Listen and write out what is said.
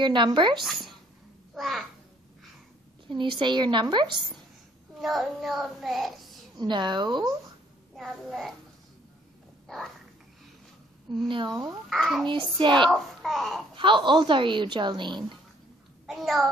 Your numbers? What? Can you say your numbers? No numbers. No. Numbers. No. Can you say, how old are you, Jolene? No.